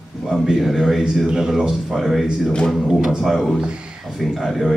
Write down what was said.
I'm unbeaten at the Oasis. I've never lost a fight at the Oasis. I've won all my titles. I think at the